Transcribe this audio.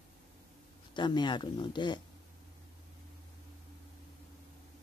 2目あるので。